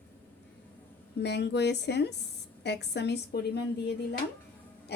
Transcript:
Mango essence 1 চামচ পরিমাণ দিয়ে দিলাম।